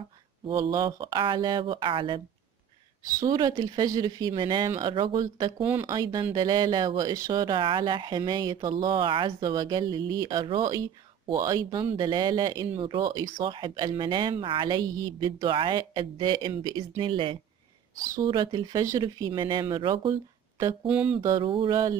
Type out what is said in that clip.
والله أعلى وأعلم. صورة الفجر في منام الرجل تكون أيضا دلالة وإشارة على حماية الله عز وجل للرائي، وأيضا دلالة أن الرائي صاحب المنام عليه بالدعاء الدائم بإذن الله. صورة الفجر في منام الرجل تكون ضرورة.